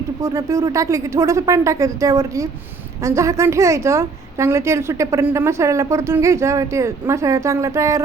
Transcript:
पूर्ण प्युरी टाकली की थोडंसं पाणी टाकायचं त्यावरती आणि झाकण ठेवायचं. चांगलं तेल सुटेपर्यंत मसाल्याला परतून घ्यायचं. ते मसाला चांगला तयार.